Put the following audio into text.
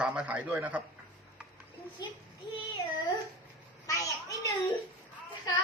ตามมาถ่ายด้วยนะครับ เป็นคลิปที่ แปลกนิดนึง